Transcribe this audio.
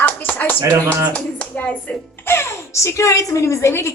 Alkışlar Şükrü Merhaba. öğretmenimize gelsin. Şükrü öğretmenimizle birlikte.